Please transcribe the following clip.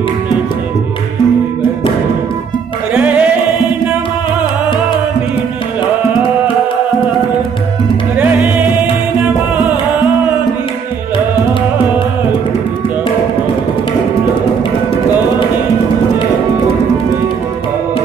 सेवक रहे नमा बिन लाल, रहे नमा बिन लाल। कौन।